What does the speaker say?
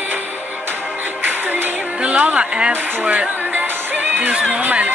The love I have for this woman.